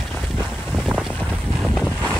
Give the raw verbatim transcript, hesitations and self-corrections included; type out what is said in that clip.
(no speech)